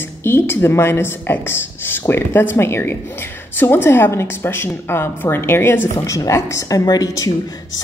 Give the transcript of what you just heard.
E to the minus x squared. That's my area. So once I have an expression for an area as a function of x, I'm ready to